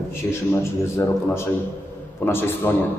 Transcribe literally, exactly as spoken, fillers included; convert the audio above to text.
W dzisiejszym meczu jest zero po naszej, po naszej stronie.